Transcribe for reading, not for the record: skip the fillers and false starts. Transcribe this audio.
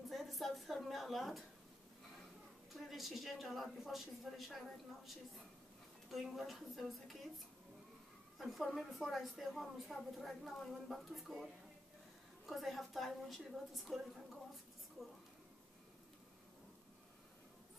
The Head Start helped me a lot. Really, she changed a lot. Before she's very shy, right now she's doing well with the kids. And for me, before I stay home with her, but right now I went back to school because I have time. When she go to school, I can go also to school.